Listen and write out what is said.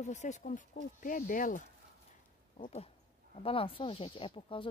Vocês como ficou o pé dela. Opa, tá balançando, gente. É por causa